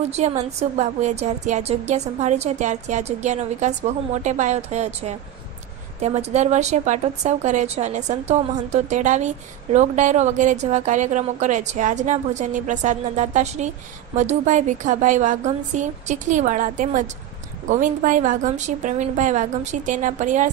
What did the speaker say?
પૂજ્ય મનસુખ બાપુએ જ્યારથી આ જગ્યા સંભાળી છે ત્યારથી આ જગ્યાનો વિકાસ બહુ મોટે પાયે થયો છે. તેમજ દર વર્ષે પાટોત્સવ કરે છે અને સંતો મહંતો તેડાવી લોક ડાયરો વગેરે જેવા કાર્યક્રમો કરે છે. આજના ભોજનની પ્રસાદના દાતાશ્રી મધુભાઈ ભીખાભાઈ વાઘમસી ચીખલીવાળા તેમજ ગોવિંદભાઈ વાઘમશી, પ્રવીણભાઈ વાઘમશી તેના પરિવાર.